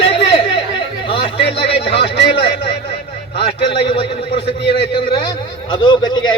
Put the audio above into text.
ಹಾಸ್ಟೆಲ್ದಾಗ ಐತಿ. ಹಾಸ್ಟೆಲ್ದಾಗ ಇವತ್ತಿನ ಪರಿಸ್ಥಿತಿ ಏನೈತೆ ಅಂದ್ರ ಅದೋ ಗತಿಗೆ.